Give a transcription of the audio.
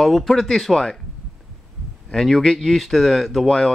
I will put it this way, and you'll get used to the way I